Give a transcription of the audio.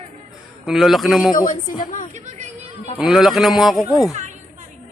Ang lalaki ng mga kuko. Sila ma. Ang lalaki ng mga kuko.